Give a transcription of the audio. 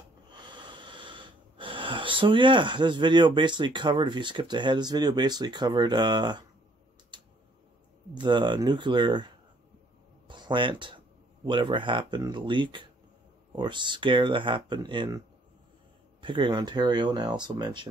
So yeah, this video basically covered, if you skipped ahead, this video basically covered the nuclear plant, whatever happened, leak or scare that happened in Pickering, Ontario, and I also mentioned